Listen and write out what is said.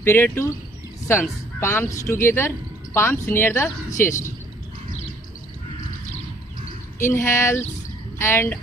Prayer to suns, palms together, palms near the chest. Inhales and